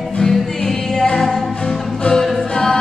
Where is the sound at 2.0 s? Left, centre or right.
Centre.